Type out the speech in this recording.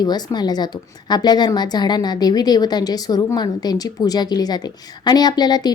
दिवस मानला जातो. आपल्या धर्मात झाडांना देवी देवतांचे स्वरूप मानून त्यांची पूजा केली जाते आणि आपल्याला 3.